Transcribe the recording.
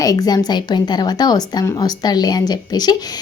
Exams అయిపోయిన తర్వాత వస్తాడులే అని చెప్పేసి.